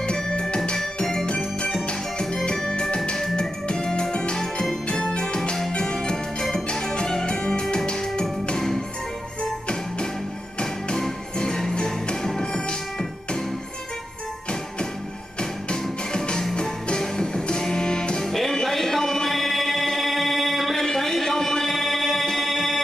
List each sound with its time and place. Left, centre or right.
0.0 s music: left
2.7 s organ: left
3.7 s music: centre
10.6 s music: centre
15.7 s music: centre
18.2 s music: centre
20.7 s a sound: centre
22.4 s music: centre